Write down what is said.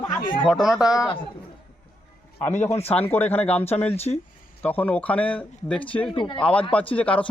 ঘটনাটা, আমি যখন স্নান করে এখানে গামছা মেলছি, তখন ওখানে দেখছি একটু আওয়াজ পাচ্ছি যে কারো।